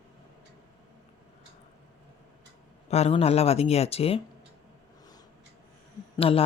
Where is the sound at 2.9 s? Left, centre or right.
Left.